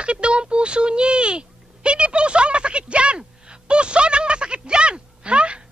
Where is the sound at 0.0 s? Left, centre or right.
Right.